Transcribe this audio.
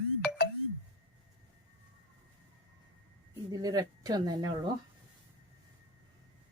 ഇതിലൊരൊറ്റ ഒന്ന് തന്നെ ഉള്ളൂ.